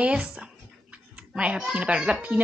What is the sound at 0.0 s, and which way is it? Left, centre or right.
A woman's voice, centre.